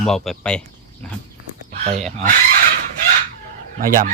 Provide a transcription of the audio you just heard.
เว้าไปนะครับ ไปเอา มาย้ำ